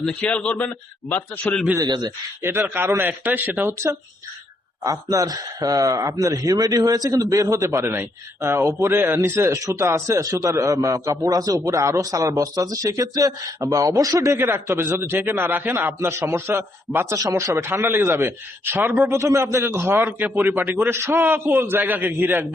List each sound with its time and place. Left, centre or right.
0.0 s speech: centre
1.8 s a man's voice: right
2.4 s a man's voice: right
4.8 s a man's voice: right
17.2 s a man's voice: right
17.7 s a man's voice: right